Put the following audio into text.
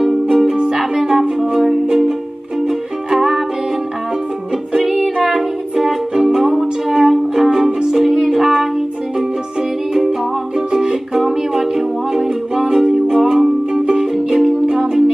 'Cause I've been up for 3 nights at the motel under street lights in the city palms. Call me what you want when you want if you want, and you can call me.